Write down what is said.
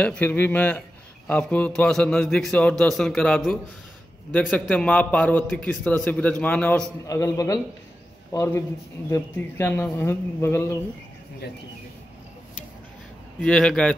फिर भी मैं आपको थोड़ा सा नज़दीक से और दर्शन करा दूँ। देख सकते हैं माँ पार्वती किस तरह से विराजमान है और अगल बगल और भी देवती, क्या नाम है बगल में, ये है गायत्री।